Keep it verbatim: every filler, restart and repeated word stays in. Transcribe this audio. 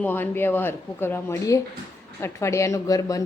મોહન બે હવે હરખું કરવા મળીએ. અઠવાડિયાનું ઘર બંધ.